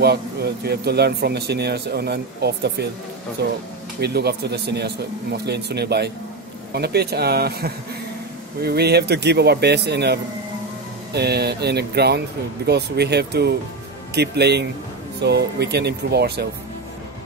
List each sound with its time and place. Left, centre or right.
0.0 s speech: right